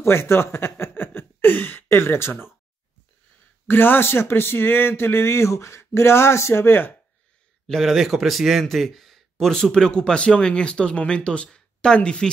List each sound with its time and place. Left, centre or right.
0.0 s a sound: left
3.6 s speech: left
7.6 s speech: centre